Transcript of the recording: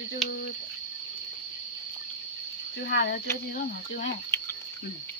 Chưa hà là chưa gì đó mà chưa ha. Ừ.